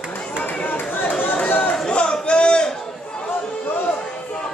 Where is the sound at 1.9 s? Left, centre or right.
Left.